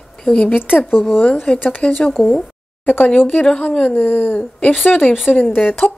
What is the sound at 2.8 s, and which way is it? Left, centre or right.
Speech, left.